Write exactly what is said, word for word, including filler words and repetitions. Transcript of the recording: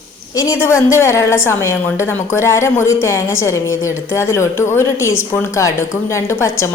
ഇനി ഇത് വെന്ത് വരാനുള്ള സമയം കൊണ്ട് നമുക്കൊരു അരമുറി തേങ്ങ ചിരവിയതെടുത്ത് അതിലോട്ട് ഒരു ടീസ്പൂൺ കടുകും രണ്ട് പച്ചമുളകും.